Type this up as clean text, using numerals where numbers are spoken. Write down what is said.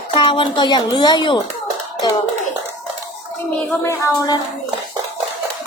ข้าวมันก็ยังเหลืออยู่ แต่ว่า ไม่มีก็ไม่เอาแล้ว